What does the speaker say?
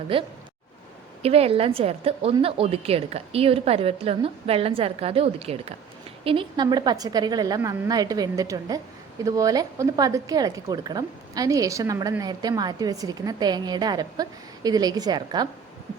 ഇവയെല്ലാം ചേർത്ത് ഒന്ന് ഒതുക്കിയെടുക്കുക. ഈ ഒരു പരുവത്തിലൊന്ന് വെള്ളം ചേർക്കാതെ ഒതുക്കിയെടുക്കുക. ഇനി നമ്മുടെ പച്ചക്കറികളെല്ലാം നന്നായിട്ട് വെന്തിട്ടുണ്ട്. ഇതുപോലെ ഒന്ന് പതുക്കെ ഇളക്കി കൊടുക്കണം. അതിനുശേഷം നമ്മുടെ നേരത്തെ മാറ്റി വെച്ചിരിക്കുന്ന തേങ്ങയുടെ അരപ്പ് ഇതിലേക്ക് ചേർക്കാം.